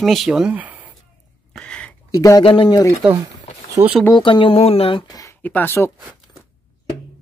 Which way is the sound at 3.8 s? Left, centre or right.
Right.